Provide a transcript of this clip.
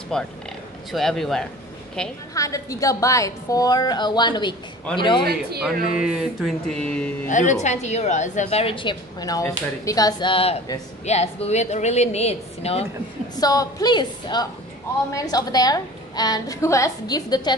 To everywhere. Okay, 100 gigabyte for one week. You know? Only 20 euro. 20 euro is very cheap. It's very cheap. Because yes, we really needs. So please, all men over there and who has give the